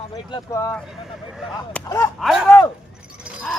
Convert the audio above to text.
బయటకు. ఆగు.